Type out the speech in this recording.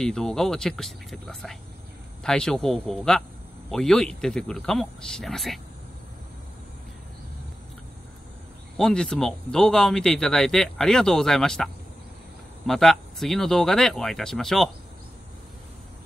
い動画をチェックしてみてください。対処方法がおいおい出てくるかもしれません。本日も動画を見ていただいてありがとうございました。また次の動画でお会いいたしましょう。